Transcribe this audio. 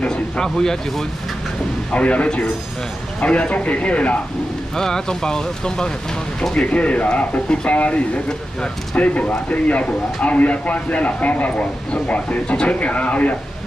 就是。阿辉啊一份。后日要招。后日总计起啦。啊，总包，总包起，总包起。总计起啦，无几包啊你，那个这无啊，这以后无啊。后日看这六包较偌，算偌济，1000尔啊，后日。